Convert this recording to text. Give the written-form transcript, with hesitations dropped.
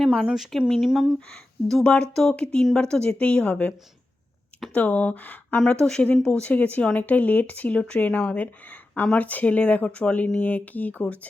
মানুষকে মিনিমাম দুবার তো কি তিনবার তো যেতেই হবে। তো আমরা তো সেদিন পৌঁছে গেছি, অনেকটাই লেট ছিল ট্রেন আমাদের। আমার ছেলে দেখো ট্রলি নিয়ে কী করছে।